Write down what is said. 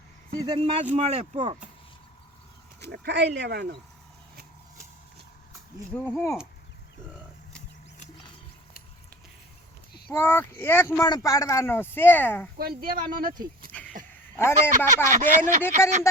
સિઝનમાં જ મળે પોક, એટલે ખાઈ લેવાનો. બીજું હું, પોક એક મણ પાડવાનો છે. કોઈને દેવાનો નથી. અરે બાપા, બે નું દીકરીને.